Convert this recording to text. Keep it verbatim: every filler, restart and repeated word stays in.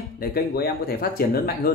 để kênh của em có thể phát triển lớn mạnh hơn.